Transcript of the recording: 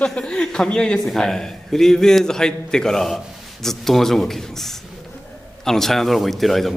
噛み合いですね。はい。フリーベース入ってからずっと同じ音楽聴いてます。チャイナドラゴン行ってる間も。